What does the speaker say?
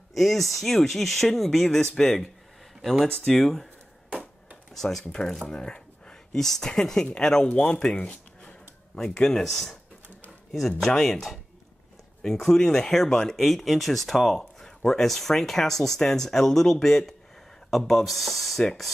is huge. He shouldn't be this big. And let's do size comparison there. He's standing at a whomping, my goodness, he's a giant, including the hair bun, 8 inches tall, whereas Frank Castle stands a little bit above 6.